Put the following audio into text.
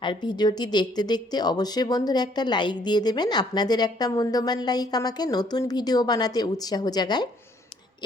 আর ভিডিওটি দেখতে দেখতে অবশ্যই বন্ধুরা একটা লাইক দিয়ে দেবেন। আপনাদের একটা মূল্যবান লাইক আমাকে নতুন ভিডিও বানাতে উৎসাহ জাগায়।